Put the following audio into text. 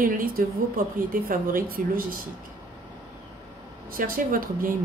Une liste de vos propriétés favorites sur Logicic. Cherchez votre bien